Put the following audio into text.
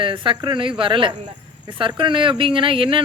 சர்க்கரை நோய் வரலை. சர்க்கரை நோய் அப்படிங்கன்னா என்ன?